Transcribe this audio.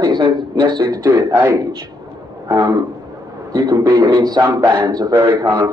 Think it's necessarily to do with age. You can be, I mean, some bands are very kind of